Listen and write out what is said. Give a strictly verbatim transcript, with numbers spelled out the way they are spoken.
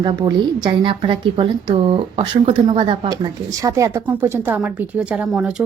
আমরা বলি, জানি না আপনারা কি বলেন। তো অসংখ্য ধন্যবাদ আপা আপনাকে। সাথে এতক্ষণ পর্যন্ত আমার ভিডিও যারা মনোযোগ।